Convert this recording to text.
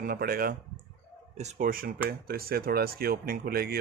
करना पड़ेगा इस पोर्शन पे, तो इससे थोड़ा इसकी ओपनिंग खुलेगी।